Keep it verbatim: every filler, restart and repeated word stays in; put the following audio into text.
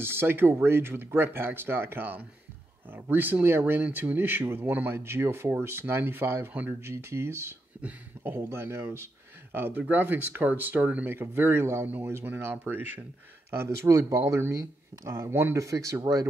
Psycho Rage with Grephax dot com. Uh, recently, I ran into an issue with one of my GeForce ninety-five hundred G Ts. Old I knows. Uh, the graphics card started to make a very loud noise when in operation. Uh, this really bothered me. Uh, I wanted to fix it right